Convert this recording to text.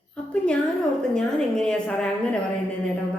അപ്പം ഞാൻ ഓർത്ത്, ഞാൻ എങ്ങനെയാണ് സാറേ അങ്ങനെ പറയുന്നതെന്ന് കേട്ടോ.